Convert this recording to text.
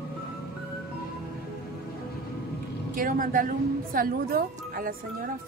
Quiero mandarle un saludo a la señora.